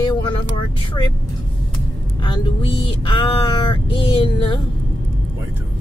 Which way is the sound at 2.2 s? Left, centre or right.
Left.